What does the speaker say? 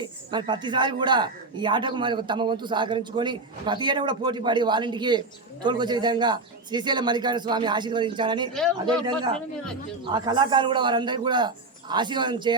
మరి ప్రతిసారి కూడా ఈ ఆటకు మరి తమ వంతు సహకరించుకొని ప్రతి ఏటా కూడా పోటీ పడి వాళ్ళింటికి తోలుకొచ్చే విధంగా శ్రీశైలం మల్లికార్జున స్వామి ఆశీర్వదించాలని, అదేవిధంగా ఆ కళాకారులు కూడా వారందరికీ కూడా ఆశీర్వాదం చేయాలి.